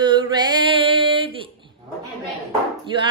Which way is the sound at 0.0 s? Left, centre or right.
Centre.